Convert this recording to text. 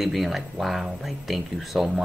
Being like, wow, like, thank you so much.